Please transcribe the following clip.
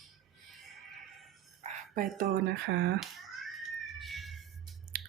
ไปต่อนะคะ